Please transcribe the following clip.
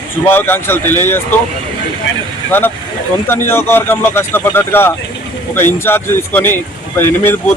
శుభాకాంక్షలు తెలియజేస్తూ, తన సొంత నియోజకవర్గంలో కష్టపడ్డట్టుగా ఒక ఇన్ఛార్జ్ తీసుకొని ఒక 8 బూత్.